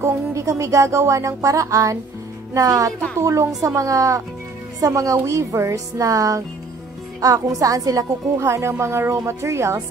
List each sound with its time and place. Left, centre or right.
0.0 s music: right
2.5 s speech: right
3.2 s music: right
4.7 s speech: right
8.5 s music: right